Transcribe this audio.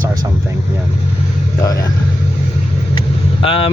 Or something. Yan. So, yan.